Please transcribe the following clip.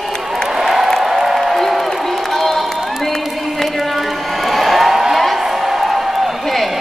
Are you going to be amazing later on? Yes? Okay.